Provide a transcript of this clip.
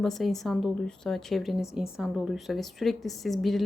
Masa insan doluysa, çevreniz insan doluysa ve sürekli siz birileri